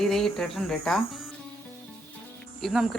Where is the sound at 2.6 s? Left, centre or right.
Centre.